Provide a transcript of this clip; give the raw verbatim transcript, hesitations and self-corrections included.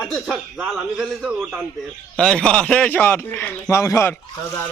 আচ্ছা সর, জাল আমি ফেলেছি, ও টানতে। এই সর, এই সর মামু সর।